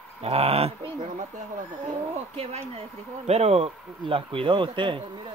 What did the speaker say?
Ah. Oh, qué vaina de frijol. Pero las cuidó usted.